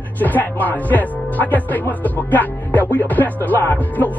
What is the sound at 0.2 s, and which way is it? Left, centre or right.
Speech, left.